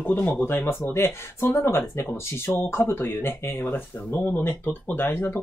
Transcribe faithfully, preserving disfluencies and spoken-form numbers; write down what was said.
こともございますので、そんなのがですね、この視床下部というね、えー、私たちの脳のね、とても大事なとこ